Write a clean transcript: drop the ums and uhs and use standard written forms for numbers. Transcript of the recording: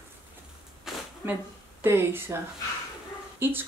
Met deze. Iets.